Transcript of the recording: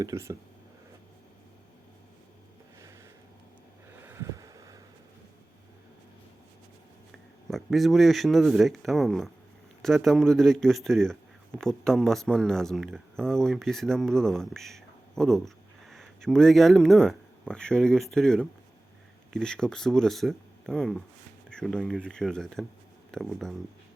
Götürsün. Bak bizi buraya ışınladı direkt, tamam mı? Zaten burada direkt gösteriyor. Bu pottan basman lazım diyor. Ha, o NPC'den burada da varmış. O da olur. Şimdi buraya geldim değil mi? Bak şöyle gösteriyorum. Giriş kapısı burası. Tamam mı? Şuradan gözüküyor zaten. Tabi buradan.